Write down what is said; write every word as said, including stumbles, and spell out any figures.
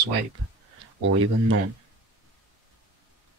Swipe, or even none.